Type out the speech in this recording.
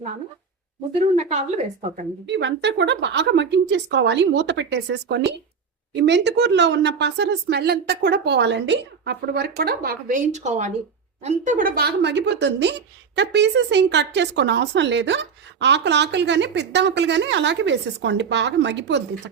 ముదురు ఉన్న కాడలు వేసుకోకండి. ఇవంతా కూడా బాగా మగ్గించేసుకోవాలి. మూత పెట్టేసేసుకొని ఈ మెంతికూరలో ఉన్న పసరు స్మెల్ అంతా కూడా పోవాలండి. అప్పటి వరకు కూడా బాగా వేయించుకోవాలి. అంతా కూడా బాగా మగ్గిపోతుంది. ఇంకా పీసెస్ ఏం కట్ చేసుకోని అవసరం లేదు. ఆకులు ఆకులుగానే, పెద్ద ఆకులుగానే అలాగే వేసేసుకోండి. బాగా మగ్గిపోద్ది.